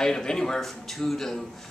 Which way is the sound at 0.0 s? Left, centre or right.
Centre.